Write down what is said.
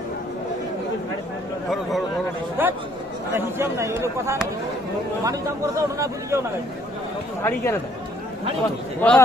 ধরো ধরো ধরো। হিসাব নাই, ওই কথা মানুষ দাম করতে ওটা না বুঝি কেউ না। গাড়ি কেন?